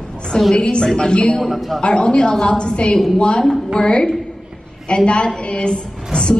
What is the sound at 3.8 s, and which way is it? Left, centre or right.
A woman's voice, left.